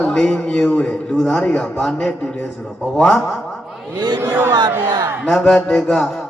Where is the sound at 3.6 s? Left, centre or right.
Centre.